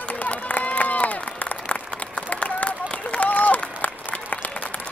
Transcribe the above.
待ってるぞ。